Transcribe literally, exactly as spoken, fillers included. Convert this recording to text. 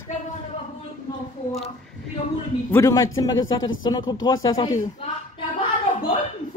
Da waren aber Wolken noch vor. Wiederhole mich. Wo du mein Zimmer gesagt hast, Sonne kommt raus, da ist auch diese. War, da waren noch Wolken.